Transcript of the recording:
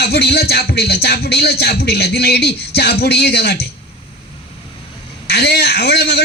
ಚಾಪುಡಿ ಇಲ್ಲ, ಚಾಪುಡಿ ಇಲ್ಲ, ಚಾಪುಡಿ ಇಲ್ಲ, ಚಾಪುಡಿ ಇಲ್ಲ, ದಿನ ಇಡೀ ಚಾಪುಡಿಯೇ ಗಲಾಟೆ. ಅದೇ ಅವಳ ಮಗಳು.